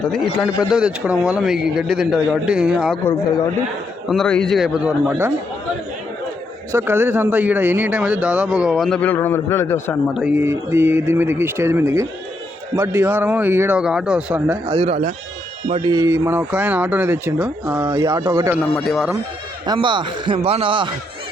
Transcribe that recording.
ఇట్లాంటి పెద్దవి తెచ్చుకోవడం వల్ల మీకు గడ్డి తింటుంది కాబట్టి, ఆకు కొరుకుతుంది కాబట్టి తొందరగా ఈజీగా అయిపోతుంది అనమాట. సో కదిరి సంత ఈడ ఎనీ టైం అయితే దాదాపు ఒక 100 పిల్లలు, 200 పిల్లలు అయితే వస్తాయన్నమాట దీని మీదకి, స్టేజ్ మీదకి. బట్ ఈ వారము ఈడ ఒక ఆటో వస్తుండే, అది రాలే. బట్ ఈ మన ఒక ఆయన ఆటోనే తెచ్చిండు. ఈ ఆటో ఒకటే ఉందన్నమాట ఈ వారం. ఏం బా, బాగున్నావా?